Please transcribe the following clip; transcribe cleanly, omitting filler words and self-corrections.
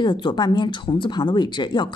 这个左半边虫字旁的位置要。